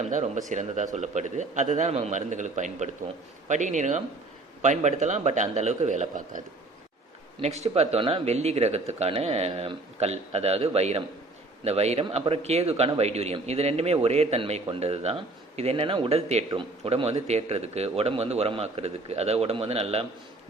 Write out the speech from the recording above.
தான் ரொம்ப சிறந்ததாக சொல்லப்படுது. அதுதான் நம்ம மருந்துகளுக்கு பயன்படுத்துவோம். படிக நிறம் பயன்படுத்தலாம், பட் அந்த அளவுக்கு வேலை பார்க்காது. நெக்ஸ்ட்டு பார்த்தோன்னா வெள்ளி கிரகத்துக்கான கல், அதாவது வைரம். இந்த வைரம் அப்புறம் கேதுக்கான வைடூரியம், இது ரெண்டுமே ஒரே தன்மை கொண்டது தான். இது என்னென்னா உடல் தேற்றும், உடம்பு வந்து தேற்றுறதுக்கு, உடம்பு வந்து உரமாக்குறதுக்கு, அதாவது உடம்பு வந்து நல்லா